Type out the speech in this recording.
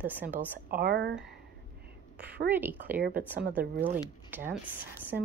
The symbols are pretty clear, but some of the really dense symbols.